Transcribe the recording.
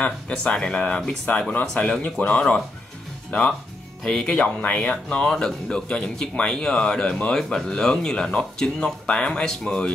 Cái size này là big size của nó, size lớn nhất của nó rồi. Đó, thì cái dòng này á, nó đựng được cho những chiếc máy đời mới và lớn như là Note 9, Note 8, S10.